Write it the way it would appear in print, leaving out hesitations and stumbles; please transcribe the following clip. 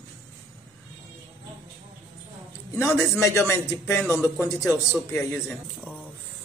You know, this measurement depends on the quantity of soap you are using. Of.